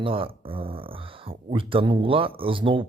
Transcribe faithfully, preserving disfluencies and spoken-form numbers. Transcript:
Вона е, ультанула, знов.